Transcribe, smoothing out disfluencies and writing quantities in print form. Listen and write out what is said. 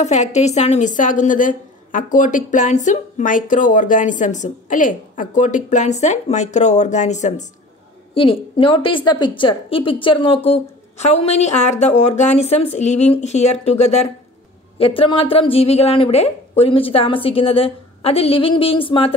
Factors ആണ് മിസ്സാകുന്നത്? Aquatic പ്ലാന്റ്സും micro ഓർഗാനിസംസും അല്ലേ? Aquatic plants and micro organisms. ഇനി notice the picture. ഈ പിക്ചർ നോക്കൂ. How many are the organisms living here together? എത്രമാത്രം ജീവികളാണ് ഇവിടെ ഒരുമിച്ച് താമസിക്കുന്നത്? അതിൽ ലിവിങ് ബീയിങ്സ് മാത്രം.